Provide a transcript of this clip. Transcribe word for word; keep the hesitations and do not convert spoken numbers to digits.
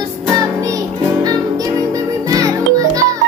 Stop me! I'm getting very mad. Oh my god!